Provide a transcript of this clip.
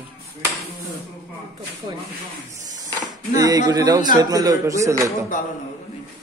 এই গুটিটাও সেট মারলে ওই পাশে চলে যেত।